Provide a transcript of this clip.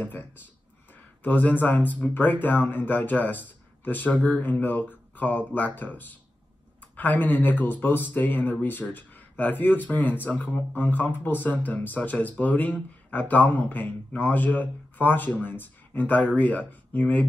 Infants. Those enzymes break down and digest the sugar in milk called lactose. Hyman and Nichols both state in their research that if you experience uncomfortable symptoms such as bloating, abdominal pain, nausea, flatulence, and diarrhea, you may